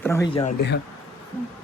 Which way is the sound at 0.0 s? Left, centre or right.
Centre.